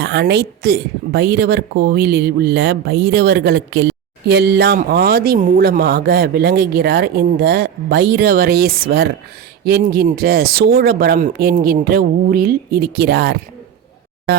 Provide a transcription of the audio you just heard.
அனைத்து பைரவர் கோவிலில் உள்ள பைரவர்களுக்கு எல்லாம் ஆதி மூலமாக விளங்குகிறார் இந்த பைரவரேஸ்வர் என்கின்ற சோழபுரம் என்கின்ற ஊரில் இருக்கிறார்.